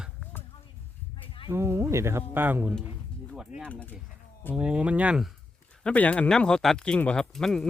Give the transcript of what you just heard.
โอ้นี่นะครับป้าองุ่น มีลวดงามนะสิ โอ้มันยั่นมันเป็นอย่างอันน้ำเขาตัดกิ่งบ่ครับมัน